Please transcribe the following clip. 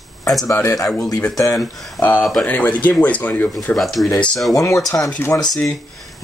That's about it. I will leave it then. But anyway, the giveaway is going to be open for about 3 days. So one more time, if you want to see.